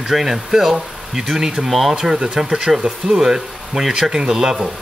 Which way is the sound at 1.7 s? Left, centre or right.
Centre.